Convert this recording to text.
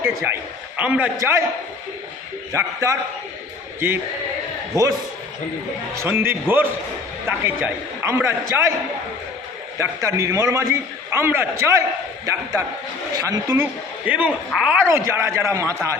চাই। আমরা চাই ডাক্তার যে ঘোষ, সন্দীপ ঘোষ, তাকে চাই। আমরা চাই ডাক্তার নির্মল মাঝি, আমরা চাই ডাক্তার শান্তনু এবং আরও যারা যারা মাথা।